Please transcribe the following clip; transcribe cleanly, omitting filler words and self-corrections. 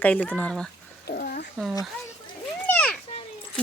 கையில் எடுத்துன்னு வரவா? வா.